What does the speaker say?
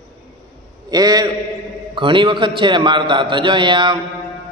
એ ઘણી વખત છે મારતા હતા. જો અહીંયા.